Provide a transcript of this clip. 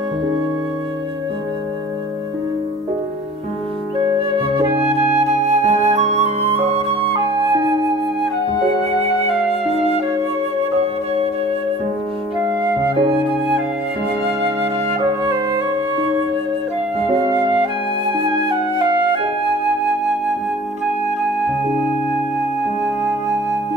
(no speech)